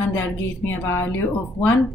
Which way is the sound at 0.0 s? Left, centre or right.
Left.